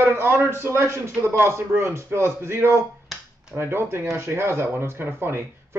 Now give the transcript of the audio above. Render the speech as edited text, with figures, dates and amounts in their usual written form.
Got an honored selections for the Boston Bruins, Phil Esposito. And I don't think Ashley has that one. That's kind of funny. For